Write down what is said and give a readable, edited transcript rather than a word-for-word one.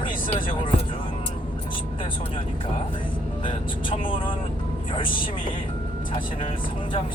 있어야 제거를 하죠. 10대 소녀니까. 네, 측천무는 열심히 자신을 성장.